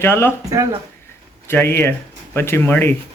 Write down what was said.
ચાલો. ચાલો. જઈએ, પછી મળી.